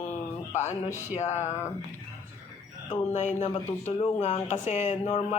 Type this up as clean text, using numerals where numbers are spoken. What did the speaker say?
Paano siya tunay na matutulungan kasi normal.